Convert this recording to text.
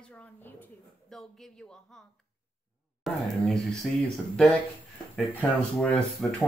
Are on YouTube. They'll give you a honk. All right, and as you see, it's a deck. It comes with the